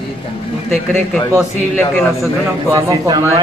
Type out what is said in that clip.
¿Usted cree que es posible que nosotros nos podamos comer?